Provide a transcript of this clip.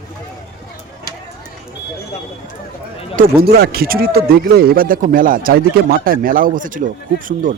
তো বন্ধুরা খিচুড়ি তো দেখলে, এবার দেখো মেলা, চারিদিকে মাঠটায় মেলাও বসেছিল, খুব সুন্দর।